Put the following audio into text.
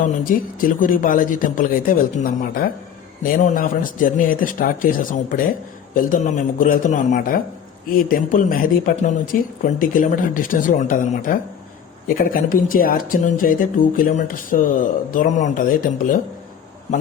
నుంచి చిలుకూరి బాలాజీ టెంపుల్కి అయితే వెళ్తుందన్నమాట. నేను నా ఫ్రెండ్స్ జర్నీ అయితే స్టార్ట్ చేసేసాం. ఇప్పుడే వెళ్తున్నాం, మేము ముగ్గురు వెళ్తున్నాం అనమాట. ఈ టెంపుల్ మెహదీపట్నం నుంచి 20 కిలోమీటర్స్ డిస్టెన్స్లో ఉంటుంది అనమాట. ఇక్కడ కనిపించే ఆర్చ్ నుంచి అయితే 2 కిలోమీటర్స్ దూరంలో ఉంటుంది టెంపుల్.